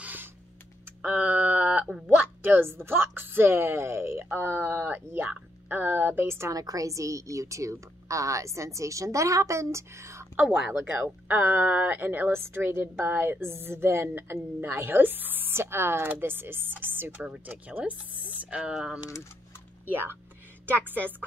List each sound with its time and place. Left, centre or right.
0.0 s a sound: right
1.0 s speech: right
1.4 s a sound: right
2.4 s a woman's voice: right
6.5 s a woman's voice: right
11.2 s a woman's voice: right
12.3 s a woman's voice: right
17.3 s speech: right
18.7 s speech: centre
20.6 s a woman's voice: right